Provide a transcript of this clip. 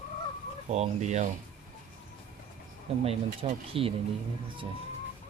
ฟองเดียว ทำไมมันชอบขี้ในนี้ไม่เข้าใจ